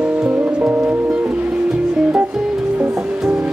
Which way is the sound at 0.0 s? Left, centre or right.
Centre.